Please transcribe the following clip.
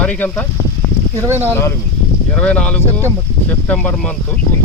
తారీఖు ఎంత? 24 24 September month.